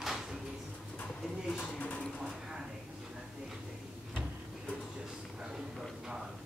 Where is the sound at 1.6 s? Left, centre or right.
Left.